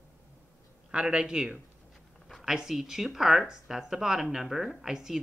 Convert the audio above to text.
How did I do? I see 2 parts, that's the bottom number. I see